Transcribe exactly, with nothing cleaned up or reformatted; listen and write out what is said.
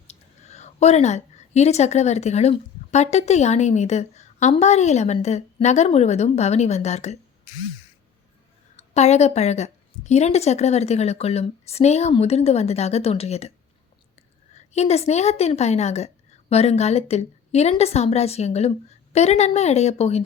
ஒரு நாள் இரு சக்கரவர்த்திகளும் பட்டத்து யானை மீது அம்பாரியில் அமர்ந்து நகர் முழுவதும் பவனி வந்தார்கள். பழக பழக இரண்டு சக்கரவர்த்திகளுக்குள்ளும் சிநேகம் முதிர்ந்து வந்ததாக தோன்றியது. இந்த சிநேகத்தின் பயனாக வருங்காலத்தில் இரண்டு சாம்ராஜ்யங்களும் பெருநன்மை அடையப் போகின்றன.